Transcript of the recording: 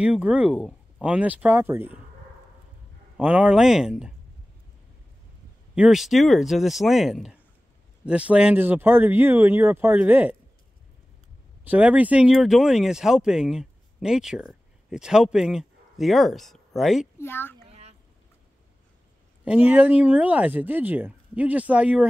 You grew on this property, on our land. You're stewards of this land. This land is a part of you and you're a part of it. So everything you're doing is helping nature. It's helping the earth, right? Yeah. And you didn't even realize it, did you? You just thought you were